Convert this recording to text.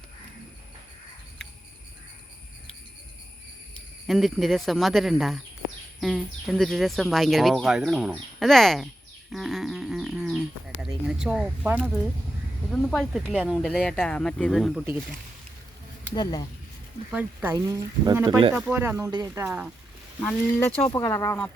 എന്തിന്റെ രസം? മധുരണ്ടാ? എന്തൊരു രസം, ഭയങ്കര. അതെ. ആ ആ ആ ആ ആ ചേട്ടാ, അത് ഇങ്ങനെ ചോപ്പാണത്. ഇതൊന്നും പഴുത്തിട്ടില്ല എന്നുണ്ടല്ലേ ചേട്ടാ? മറ്റേതൊന്നും പൊട്ടിക്കട്ടെ. ഇതല്ലേ ഇത് പഴുത്ത? ഇനി ഇങ്ങനെ പഴുത്താ പോരാന്നുണ്ട് ചേട്ടാ. നല്ല ചോപ്പ് കളറാണോ?